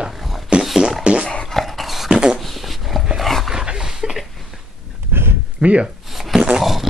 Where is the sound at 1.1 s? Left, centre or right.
Right.